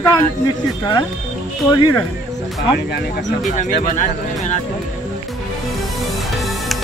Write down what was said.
निश्चित है तो ही रहे। हम जाने का।